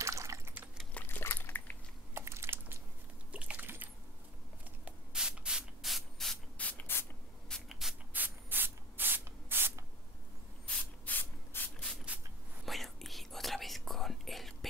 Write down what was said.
Bueno, y otra vez con el P.